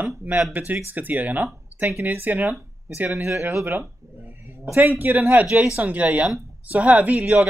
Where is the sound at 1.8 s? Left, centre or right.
Right.